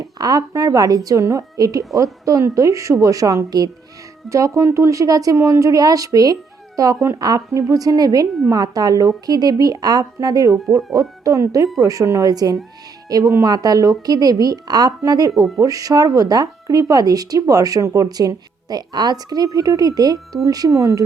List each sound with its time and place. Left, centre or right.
0.0 s speech: right
4.3 s a woman's voice: right